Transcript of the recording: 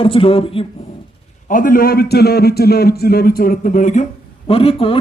കുറച്ച് ലോപിക്കും. അത് ലോപിച്ച് ലോപിച്ച് ലോപിച്ച് ലോപിച്ച് എടുത്തുമ്പോഴേക്കും 1 കോടി.